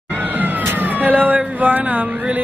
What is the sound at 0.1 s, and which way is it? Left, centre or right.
Vehicle, right.